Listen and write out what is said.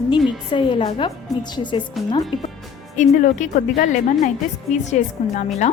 అన్నీ మిక్స్ అయ్యేలాగా మిక్స్ చేసేసుకుందాం. ఇప్పుడు ఇందులోకి కొద్దిగా లెమన్ అయితే స్క్వీజ్ చేసుకుందాం ఇలా.